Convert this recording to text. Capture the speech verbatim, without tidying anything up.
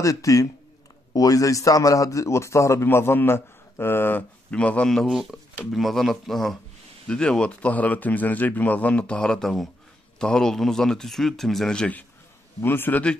Etti. Ve iza istamele ve tatahhara bima zanna bima zannehu bima zanna dedi ya ve tatahhara ve temizlenecek bima zanne taharatahu. Tahar olduğunu zannettiği suyu temizlenecek. Bunu söyledik.